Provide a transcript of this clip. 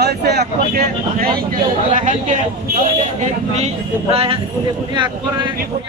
হয়েছে আকবরকে, এই রায়হানকে, তাহলে এই খুনি আকবরের।